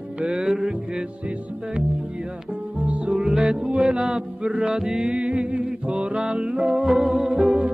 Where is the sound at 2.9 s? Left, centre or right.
Right.